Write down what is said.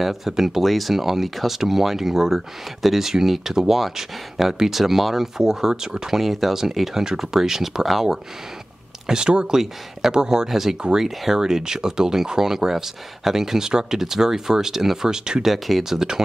Have been blazoned on the custom winding rotor that is unique to the watch. Now it beats at a modern 4 Hz or 28,800 vibrations per hour. Historically, Eberhard has a great heritage of building chronographs, having constructed its very first in the first 2 decades of the